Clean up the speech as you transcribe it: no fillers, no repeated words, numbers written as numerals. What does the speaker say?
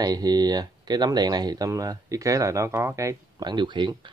Này thì cái tấm đèn này thì Tâm thiết kế là nó có cái bảng điều khiển.